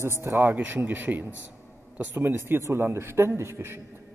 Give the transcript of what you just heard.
Tragischen Geschehens, das zumindest hierzulande ständig geschieht.